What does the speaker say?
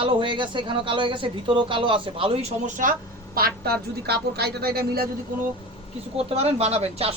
কালো হয়ে গেছে, এখানেও কালো হয়ে গেছে, ভিতরেও কালো আছে, ভালোই সমস্যা। পাটটার যদি কাপড় কাইটা টাইটা মিলা যদি কোনো কিছু করতে পারেন বানাবেন।